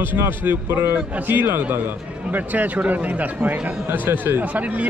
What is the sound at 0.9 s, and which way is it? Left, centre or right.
Speech, right.